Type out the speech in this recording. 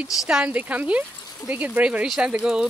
Each time they come here, they get braver. Each time they go a little